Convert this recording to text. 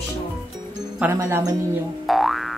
Para malaman ninyo.